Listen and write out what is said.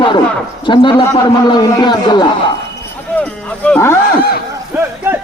చందర్లపాడు మండలం, ఎన్టీఆర్ జిల్లా.